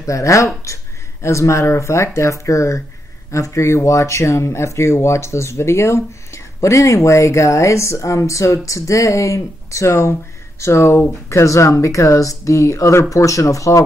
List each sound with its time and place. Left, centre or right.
0.0 s speech: left